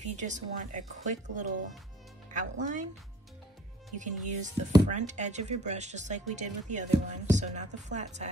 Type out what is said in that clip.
If you just want a quick little outline, you can use the front edge of your brush just like we did with the other one. So not the flat side.